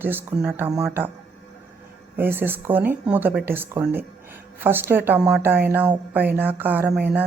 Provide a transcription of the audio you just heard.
చేసుకున్న టమాటా వేసేసుకొని మూత పెట్టేసుకోండి. ఫస్ట్ టమాటా అయినా ఉప్పు అయినా కారం అయినా.